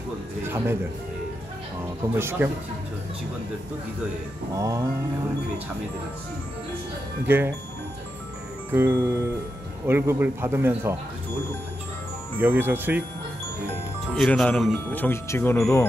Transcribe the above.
자매들. 예. 그러면 쉽게 직원들도 리더예요. 아, 우리 교회 자매들이. 이게 그 월급을 받으면서 그렇죠. 월급 받죠. 여기서 수익 예, 일어나는 정식 직원으로.